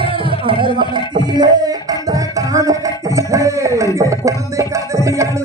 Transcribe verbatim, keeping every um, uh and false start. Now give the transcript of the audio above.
அடர்வனத்திலே அந்த கானகத்திலே அங்கே குழந்தை கதறி.